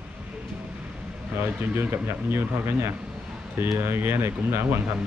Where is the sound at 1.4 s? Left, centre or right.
Right.